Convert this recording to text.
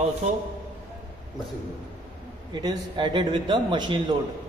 Also, Machine load. It is added with the machine load.